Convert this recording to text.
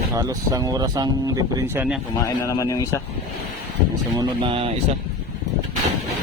Halos isang oras ang diferensya niya. Kumain na naman yung isa. Yung sumunod na isa.